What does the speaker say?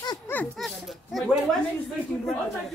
Well, once you see it, you'll want.